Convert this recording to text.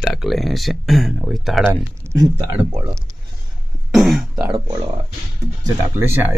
धाकलेंशें वय ताडान ताड पडो ताड पडो धाकलेशें.